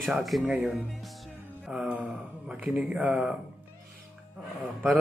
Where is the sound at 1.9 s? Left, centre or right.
Right.